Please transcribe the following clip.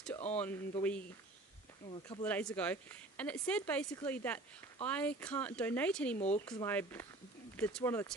On the week, a couple of days ago, and it said basically that I can't donate anymore because one of the